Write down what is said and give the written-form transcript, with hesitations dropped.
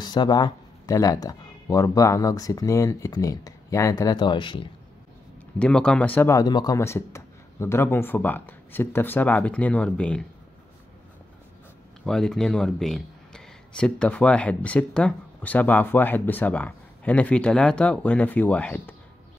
7 3، و4 ناقص 2 2، يعني 23. دي مقامها 7 ودي مقامها 6، نضربهم في بعض. 6 في 7 ب42، وادي 42. 6 في 1 ب6، و7 في 1 ب7، هنا في 3 وهنا في 1.